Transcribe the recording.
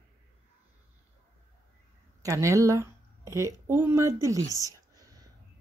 Canela é uma delícia.